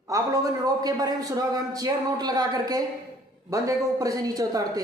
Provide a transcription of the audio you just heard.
आप लोगों ने रोप के बारे में सुना होगा, हम चेयर नोट लगा करके बंदे को ऊपर से नीचे उतारते।